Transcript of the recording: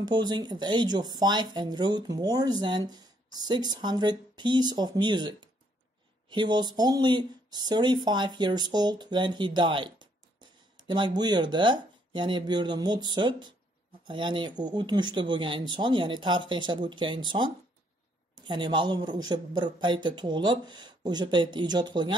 Composing at the age of 5 and wrote more than 600 pieces of music. He was only 35 years old when he died. Demak, bu yerda, ya'ni bu yerda Motsart, ya'ni u o'tmishda bo'lgan inson, ya'ni tarixda yashab o'tgan inson, ya'ni ma'lum bir o'sha bir paytda tug'ilib, o'sha paytda ijod qilgan.